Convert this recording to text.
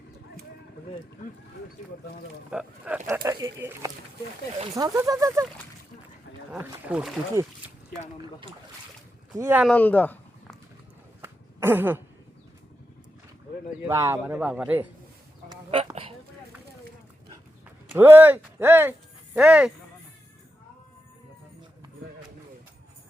করছি কি কি আনন্দ! বাবা রে বাবা রে! এই এই এই।